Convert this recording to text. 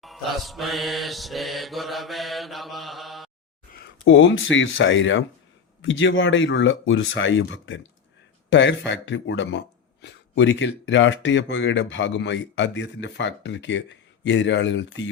തസ്മൈ ശ്രീ ഗുരവേ നമഃ. ഓം ശ്രീ സായിരാം. വിജയവാഡയിലുള്ള ഒരു സായി ഭക്തൻ, ടയർ ഫാക്ടറി ഉടമ. ഒരിക്കൽ രാഷ്ട്രീയ പകയുടെ ഭാഗമായി അദ്ദേഹത്തിന്റെ ഫാക്ടറിക്ക് എതിരാളികൾ തീ.